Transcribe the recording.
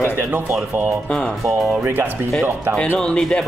Because they're known for rear guards being knocked down. And not only that,